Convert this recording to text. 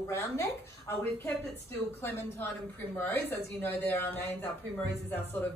Roundneck. We've kept it still Clementine and Primrose. As you know, they're our names. Our Primrose is our sort of